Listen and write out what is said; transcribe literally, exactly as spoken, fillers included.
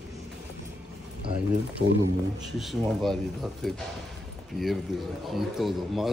Hay de todo, muchísima variedad de pierdes aquí, todo. Más.